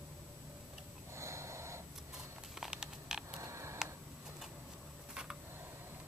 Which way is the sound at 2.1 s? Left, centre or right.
Centre.